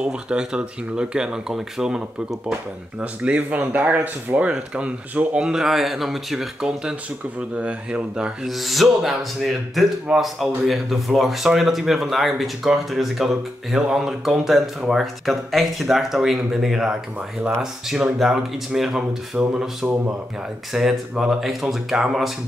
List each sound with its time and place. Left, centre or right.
0.0 s speech: centre
8.5 s a man's voice: centre
19.3 s speech: centre